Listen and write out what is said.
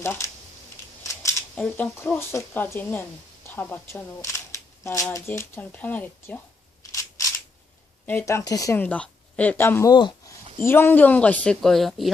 일단 크로스까지는 다 맞춰놔야지 좀 편하겠죠? 일단 됐습니다. 일단 뭐 이런 경우가 있을 거예요.